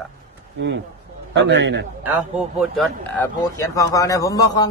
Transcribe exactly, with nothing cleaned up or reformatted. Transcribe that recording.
อืมเพิ่นให้น่ะ เอาผู้ผู้จดเอ่อผู้เขียนคลองคลองเนี่ยผมบ่คลอง。